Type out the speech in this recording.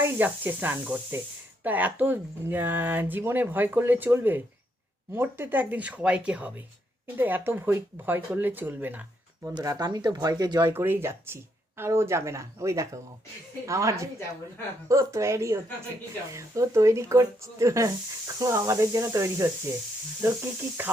যাচ্ছে স্নান করতে। তা এত জীবনে ভয় করলে চলবে? মরতে তো একদিন সবাইকে হবে, কিন্তু এত ভয় ভয় করলে চলবে না বন্ধুরা। তা আমি তো ভয়কে জয় করেই যাচ্ছি, আর ও যাবে না। ওই দেখো, আমার ও তৈরি হচ্ছে, ও তৈরি করছে, ও আমাদের জন্য তৈরি হচ্ছে। তো কি কি?